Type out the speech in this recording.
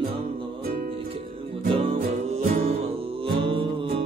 Alone, you can.